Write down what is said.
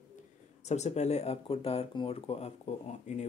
सबसे पहले आपको डार्क मोड को आपको इनेबल।